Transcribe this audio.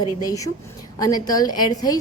કરી દઈશું અને તલ એડ થઈ.